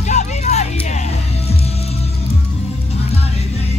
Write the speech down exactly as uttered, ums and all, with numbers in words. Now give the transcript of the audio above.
Capirai!